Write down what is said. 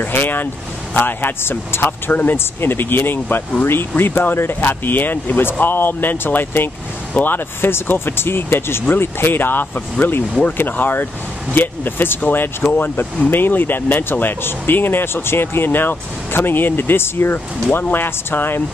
Hand. Had some tough tournaments in the beginning, but rebounded at the end. It was all mental, I think. A lot of physical fatigue that just really paid off of really working hard, getting the physical edge going, but mainly that mental edge. Being a national champion now, coming into this year one last time.